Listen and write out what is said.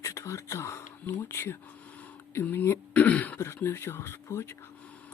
Четверта ночі, і мені приснився Господь.